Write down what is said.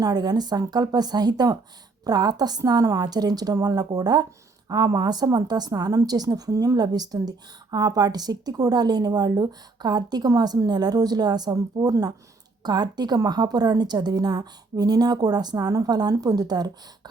నాడు కానీ సంకల్ప సహితం ప్రాతస్నానం ఆచరించడం వలన కూడా ఆ మాసం అంతా స్నానం చేసిన పుణ్యం లభిస్తుంది. ఆ పాటి శక్తి కూడా లేని వాళ్ళు కార్తీక మాసం నెల రోజులు ఆ సంపూర్ణ కార్తీక మహాపురాన్ని చదివినా వినినా కూడా స్నానం ఫలాన్ని పొందుతారు.